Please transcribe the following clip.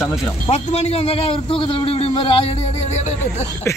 சமைக்கிறோம். 10 மணிக்கு வந்தாக்கா அவர் தூக்கத்தில் இப்படி இப்படி மாதிரி அடி அடி அடி அடி.